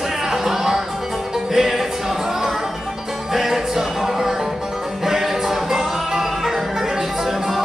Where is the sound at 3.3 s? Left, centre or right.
Centre.